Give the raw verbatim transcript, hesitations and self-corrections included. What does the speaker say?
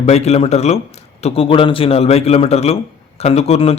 డెబ్బై కిలోమీటర్లు, తుక్కుగూడ నుంచి నలభై కిలోమీటర్లు, కందుకూరు నుంచి.